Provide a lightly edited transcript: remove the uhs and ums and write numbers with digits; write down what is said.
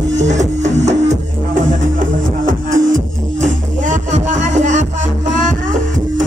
Ya, kalau ada apa-apa.